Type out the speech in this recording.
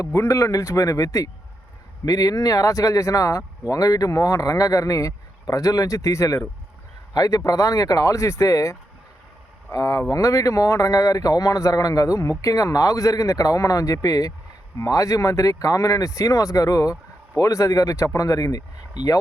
గుండెల్లో నిలిచిపోయిన వ్యక్తి. మీరు ఎన్ని అరాచకాలు చేసినా వంగవీటి మోహన్ రంగా గారిని ప్రజల నుంచి తీసేయలేరు. అయితే ప్రధానంగా ఇక్కడ ఆలోచిస్తే వంగవీటి మోహన్ రంగా గారికి అవమానం జరగడం కాదు, ముఖ్యంగా నాకు జరిగింది ఇక్కడ అవమానం అని చెప్పి మాజీ మంత్రి కామినేని శ్రీనివాస్ గారు పోలీసు అధికారులు చెప్పడం జరిగింది.